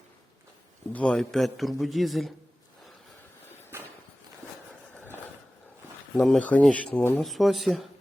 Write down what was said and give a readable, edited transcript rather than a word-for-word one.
2,5 турбодізель. На механічному насосі.